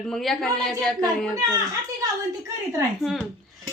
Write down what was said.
मग एकाने एक एकाने एक. हाती गावन ते करीत राहायचं.